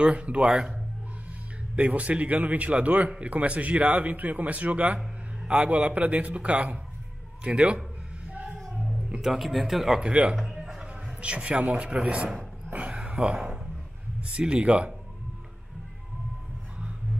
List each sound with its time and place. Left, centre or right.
0.0 s speech: right
1.8 s speech: right
8.5 s music: centre
9.1 s speech: centre
9.9 s speech: centre
10.3 s music: centre
10.8 s a man's voice: right
12.7 s a sound: right
14.2 s speech: right